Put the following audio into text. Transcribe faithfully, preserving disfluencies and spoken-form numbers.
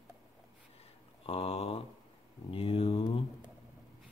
A new.